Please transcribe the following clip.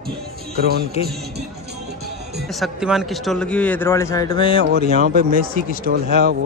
Crown के। शक्तिमान की stall लगी हुई है इधर वाली साइड में, और यहाँ पे मेसी की स्टॉल है वो।